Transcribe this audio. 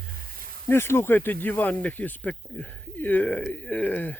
Не слухайте диванних.